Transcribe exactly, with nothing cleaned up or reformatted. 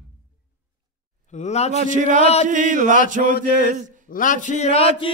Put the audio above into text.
Lačirati, lačodes, lačirati.